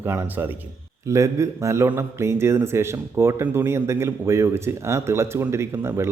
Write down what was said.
കാണാൻ സാധിക്കും. ലെഗ് നല്ലോണം ക്ലീൻ ചെയ്തതിന് ശേഷം കോട്ടൺ തുണി എന്തെങ്കിലും ഉപയോഗിച്ച് ആ തിളച്ചുകൊണ്ടിരിക്കുന്ന വെള്ളം.